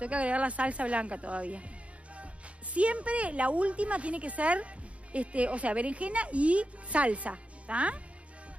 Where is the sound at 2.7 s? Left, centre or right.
Right.